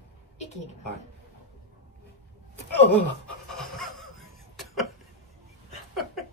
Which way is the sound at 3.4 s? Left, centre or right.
Centre.